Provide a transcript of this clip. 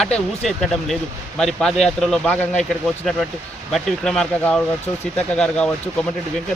ఊసే ఎత్తడం లేదు. మరి పాదయాత్రలో భాగంగా ఇక్కడికి వచ్చినటువంటి భట్టి విక్రమార్క కావచ్చు, సీతక్క గారు కావచ్చు, కోమటిరెడ్డి వెంకట.